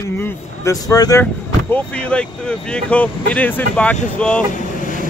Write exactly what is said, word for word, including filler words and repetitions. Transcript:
Move this further. Hopefully you like the vehicle. It is in black as well.